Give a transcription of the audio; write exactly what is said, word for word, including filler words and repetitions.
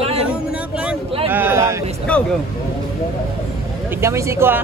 Go! Go. Tignan mo yung siko ah.